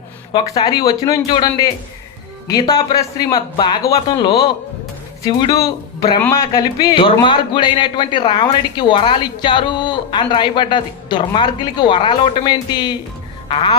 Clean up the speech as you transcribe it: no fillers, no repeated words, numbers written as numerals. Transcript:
ఒకసారి వచనం చూడండి. గీతా ప్రెస్ శ్రీమద్ భాగవతంలో శివుడు బ్రహ్మ కలిపి దుర్మార్గుడైనటువంటి రావణుడికి వరాలు ఇచ్చారు అని రాయబడ్డది. దుర్మార్గులకి వరాలు అవటం ఏంటి? ఆ